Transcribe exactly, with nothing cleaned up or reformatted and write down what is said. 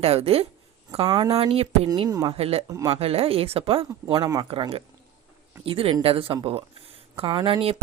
ரெண்டாவது, கானானிய பெண்ணின் மகளை மகளை ஏசப்பா குணமாக்குறாங்க. இது ரெண்டாவது சம்பவம். கானானிய.